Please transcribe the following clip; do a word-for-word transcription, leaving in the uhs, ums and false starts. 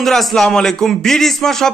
বন্ধুরা, আসসালামু আলাইকুম। BD smart shop.